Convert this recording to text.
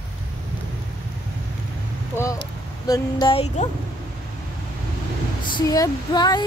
Well, then there you go. See you, bye.